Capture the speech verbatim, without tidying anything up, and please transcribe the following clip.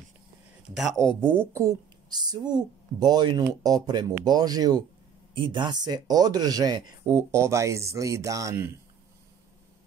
Da obuku svu bojnu opremu Božju i da se održe u ovaj zli dan.